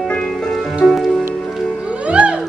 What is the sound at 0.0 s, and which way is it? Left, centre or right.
Music, centre.